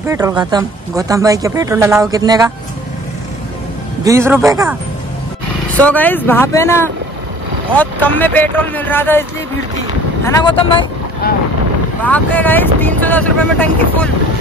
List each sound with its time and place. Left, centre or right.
0.0 s speech: centre
4.0 s speech: centre
5.7 s speech: centre
10.2 s speech: centre
11.2 s speech: left
12.0 s speech: centre